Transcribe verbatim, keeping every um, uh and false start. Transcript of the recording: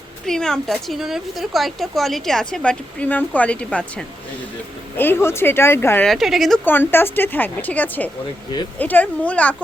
প্রিমিয়ামটা চিননের ভিতরে কয়েকটা কোয়ালিটি আছে, but premium quality পাচ্ছেন। এই যে ড্রেসটা। এই হচ্ছে এটার গারারাটা, এটা কিন্তু কন্ট্রাস্টে থাকবে, ঠিক আছে? অনেক ঘের। এটার মূল।